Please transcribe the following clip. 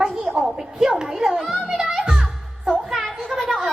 ไม่ให้ออกไปเที่ยวไหนเลย ไม่ได้ค่ะ สงกรานต์นี้ก็ไม่ต้องออก